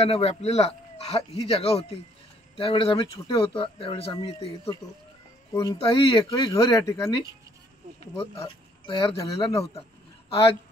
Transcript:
व्यापलेला ही जागा होती. त्यावेळेस आम्ही छोटे होतो, त्यावेळेस आम्ही इथे येत होतो. कोणताही एकही घर या ठिकाणी तयार झालेला नव्हता. आज.